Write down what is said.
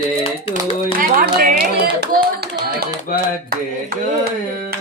To you. Birthday. Happy birthday to you.